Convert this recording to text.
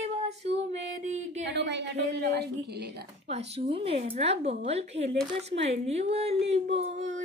वासु मेरी गेंद खेलेगा, वासु मेरा बॉल खेलेगा, स्माइली वाली बॉल।